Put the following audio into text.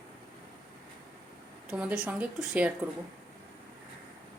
তোমাদের সঙ্গে একটু শেয়ার করব।